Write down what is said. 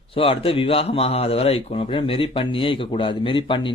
So அடுத்து விவாகமாகாதவராக இருக்கணும். அப்படின்னா மெரி பண்ணியே இருக்கக்கூடாது. மெரி பண்ணி.